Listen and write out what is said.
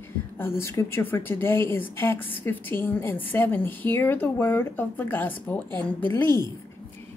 The scripture for today is Acts 15:7. Hear the word of the gospel and believe.